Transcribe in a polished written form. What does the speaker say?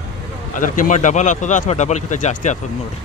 ಅದ್ರ ಕಿಮ್ಮತ್ತು ಡಬಲ್ ಆಗ್ತದ ಅಥವಾ ಡಬಲ್ಕಿಂತ ಜಾಸ್ತಿ ಆಗ್ತದ ನೋಡ್ರಿ.